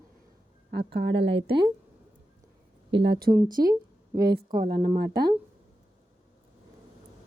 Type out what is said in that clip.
ఆ కాడలు అయితే ఇలా చుంచి వేసుకోవాలన్నమాట.